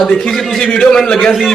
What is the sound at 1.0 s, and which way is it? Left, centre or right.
Speech, left.